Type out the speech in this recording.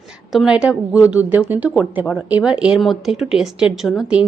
তোমরা এটা গুঁড়ো দুধ দিয়েও কিন্তু করতে পারো। এবার এর মধ্যে একটু টেস্টের জন্য 3